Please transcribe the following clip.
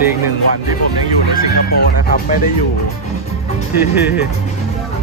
อีกหนึ่งวันที่ผมยังอยู่ในสิงคโปร์นะครับ ไม่ได้อยู่ ที่